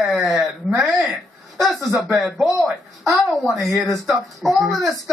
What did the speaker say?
Man. This is a bad boy. I don't want to hear this stuff. All of this stuff.